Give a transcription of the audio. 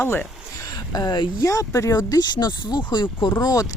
Але я періодично слухаю короткі.